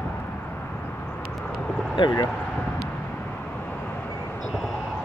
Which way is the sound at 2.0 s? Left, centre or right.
Left.